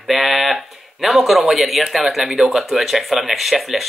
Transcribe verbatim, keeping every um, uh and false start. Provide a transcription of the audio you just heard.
De nem akarom, hogy ilyen értelmetlen videókat töltsek fel, aminek se füle,